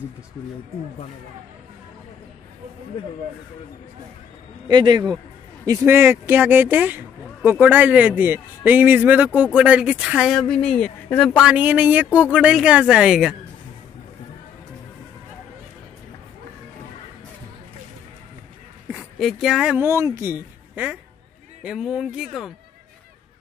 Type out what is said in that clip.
ये देखो इसमें क्या कहते हैं, क्रोकोडाइल रहती है, लेकिन इसमें तो क्रोकोडाइल की छाया भी नहीं है, इसमें पानी ही नहीं है, क्रोकोडाइल कहाँ से आएगा। ये क्या है, मोंकी है, ये मोंकी कम।